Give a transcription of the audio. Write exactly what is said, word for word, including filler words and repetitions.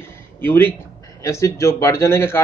Uric acid जो बढ़ जाने के कारण।